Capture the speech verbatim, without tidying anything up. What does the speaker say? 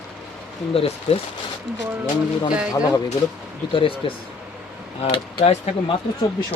সুন্দর স্পেস, বড় লং অনেক ভালো হবে এগুলো, ভিতরে স্পেস। আর প্রাইস থাকবে মাত্র চব্বিশশো।